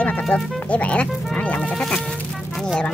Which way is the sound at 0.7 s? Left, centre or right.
Left.